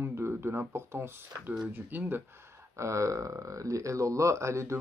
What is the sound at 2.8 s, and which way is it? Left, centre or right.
Speech, right.